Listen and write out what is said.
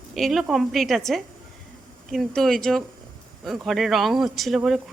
এগুলো কমপ্লিট আছে, কিন্তু ওই যে ঘরের রং হচ্ছিলো বলে।